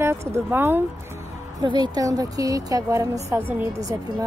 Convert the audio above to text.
Tudo bom? Aproveitando aqui que agora nos Estados Unidos é primavera.